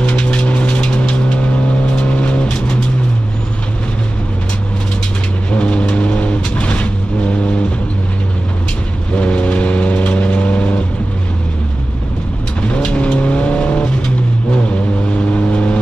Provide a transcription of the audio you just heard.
(no speech)